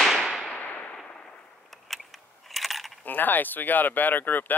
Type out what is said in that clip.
Nice, we got a better group.